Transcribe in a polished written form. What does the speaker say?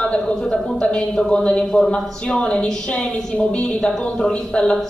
Al consueto appuntamento con l'informazione. Niscemi si mobilita contro l'installazione.